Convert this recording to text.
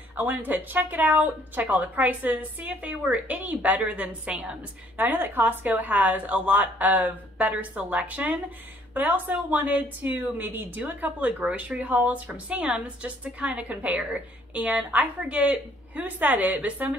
I wanted to check it out, check all the prices, see if they were any better than Sam's. Now I know that Costco has a lot of better selection, but I also wanted to maybe do a couple of grocery hauls from Sam's just to kind of compare. And I forget who said it, but somebody